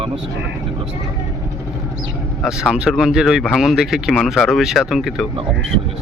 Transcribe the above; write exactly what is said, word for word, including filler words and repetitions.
মানুষ সেখানে ক্ষতিগ্রস্ত হবে। আর শামশেরগঞ্জের ওই ভাঙন দেখে কি মানুষ আরও বেশি আতঙ্কিত? না, অবশ্যই।